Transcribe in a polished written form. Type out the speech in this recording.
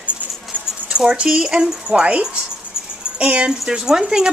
Tortie and white. And there's one thing